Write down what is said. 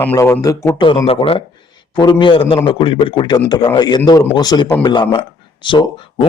நம்மளை வந்து கூட்டம் இருந்தால் கூட பொறுமையாக இருந்து நம்மளை கூட்டிகிட்டு போய் கூட்டிகிட்டு வந்துட்டு இருக்காங்க, எந்த ஒரு முகசுளிப்பும் இல்லாமல். ஸோ.